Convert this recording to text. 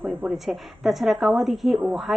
হয়ে পড়েছে। তাছাড়া কাওয়াদিঘি ও হাই।